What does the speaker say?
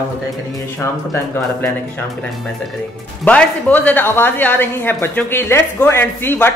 होता है कि नहीं। ये शाम को टाइम का हमारा प्लान है कि शाम के टाइम हम ऐसा करेंगे। बाहर से बहुत ज्यादा आवाजें आ रही हैं बच्चों की। Let's go and see what।